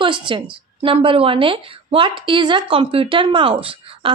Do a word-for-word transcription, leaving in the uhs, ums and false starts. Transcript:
Questions. Number ওয়ানে, What is a computer mouse? A.